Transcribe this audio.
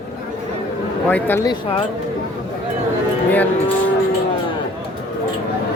45 আর 42।